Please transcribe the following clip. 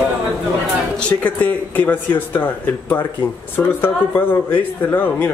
Chécate qué vacío está el parking. Solo está ocupado este lado, mira.